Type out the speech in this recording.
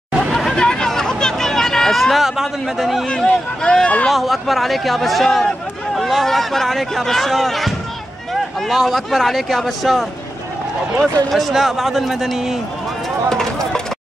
أشلاء بعض المدنيين. الله أكبر عليك يا بشار، الله أكبر عليك يا بشار، الله أكبر عليك يا بشار. أشلاء بعض المدنيين.